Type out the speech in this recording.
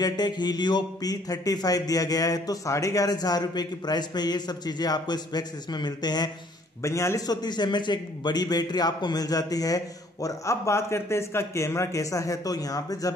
MediaTek Helio P35 दिया गया है। तो 11,500 रुपये की प्राइस पे ये सब चीजें आपको स्पेक्स इसमें मिलते हैं। 4230 mAh एक बड़ी बैटरी आपको मिल जाती है। और अब बात करते हैं इसका कैमरा कैसा है। तो यहाँ पे जब